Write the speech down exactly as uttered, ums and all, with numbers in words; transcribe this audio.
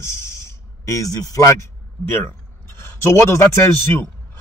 Is the flag bearer. So what does that tell you?